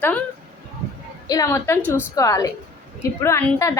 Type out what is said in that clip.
ఇలా మొత్తం చూసుకోవాలి. ఇప్పుడు అంతా.